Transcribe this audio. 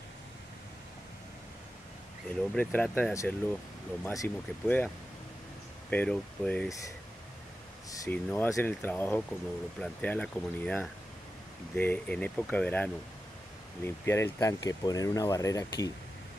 El hombre trata de hacerlo lo máximo que pueda, pero pues si no hacen el trabajo como lo plantea la comunidad, de en época de verano limpiar el tanque, poner una barrera aquí.